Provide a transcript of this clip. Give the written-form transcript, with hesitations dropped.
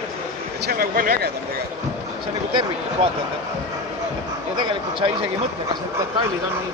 Et see on nagu palju ägedam tegelikult. See on nagu tervikut vaatad, ja tegelikult sa isegi ei mõtle, kas need detailid on nii.